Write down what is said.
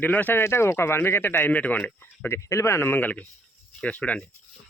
Delivery time అయితే ఒక 1 week అయితే టైం పెట్టుకోండి. ఓకే, వెళ్ళిపోయాను ముంగల్కి. ఇక చూడండి.